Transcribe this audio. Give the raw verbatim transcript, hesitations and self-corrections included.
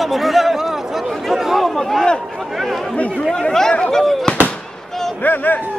Le le.